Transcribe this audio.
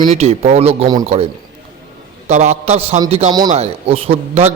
মিনিটে পরলোক গমন করেন। তার আত্মার শান্তি কামনায় ও শ্রদ্ধা।